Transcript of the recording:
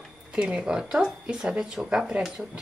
Fil je gotov i sada ću ga presuti.